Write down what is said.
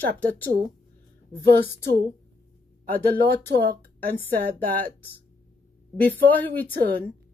Chapter 2, verse 2, the Lord talked and said that before he returned,